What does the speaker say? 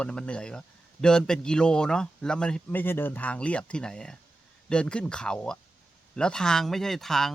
มันเหนื่อยก็เดินเป็นกิโลเนาะแล้วมันไม่ใช่เดินทางเรียบที่ไหนอะ เดินขึ้นเขาอะ แล้วทางไม่ใช่ทาง